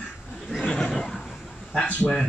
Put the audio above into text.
That's where